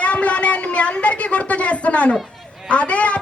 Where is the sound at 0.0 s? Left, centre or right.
Left.